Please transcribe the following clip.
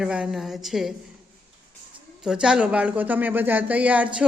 કરવાના છે. તો ચાલો બાળકો, તમે બધા તૈયાર છો?